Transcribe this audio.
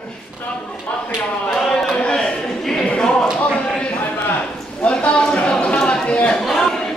Kiitos. Otetaan saman tien.